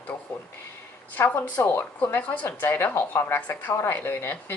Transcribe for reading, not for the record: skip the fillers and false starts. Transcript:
ตัวคุณ ชาวคนโสด คุณไม่ค่อยสนใจเรื่องของความรักสักเท่าไหร่เลยนะใน